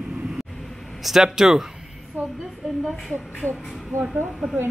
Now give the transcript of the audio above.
Step 2. Soak this in the soap water for 20.